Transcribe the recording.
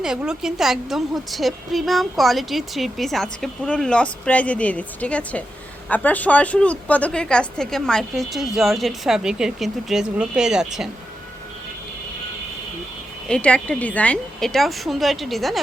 এগুলো কিন্তু একদম হচ্ছে প্রিমিয়াম কোয়ালিটির থ্রি পিস, আজকে পুরো লস প্রাইজে দিয়ে দিচ্ছি, ঠিক আছে? আপনারা সরাসরি উৎপাদকের কাছ থেকে মাইক্রোস্টিচ জর্জেট ফ্যাব্রিকের কিন্তু ড্রেসগুলো পেয়ে যাচ্ছেন। এটা একটা ডিজাইন, এটাও সুন্দর একটা ডিজাইন।